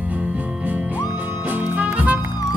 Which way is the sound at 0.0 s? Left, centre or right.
Right.